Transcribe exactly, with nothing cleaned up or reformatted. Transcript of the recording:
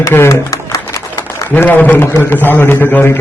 நிர்வாக பெருமக்களுக்கு சால் அணித்து கௌரவிக்க.